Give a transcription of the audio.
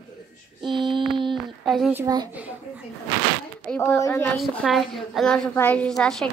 E a gente vai. Aí a nosso pai já chegou.